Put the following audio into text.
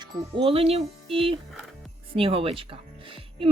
Оленів і сніговичка. І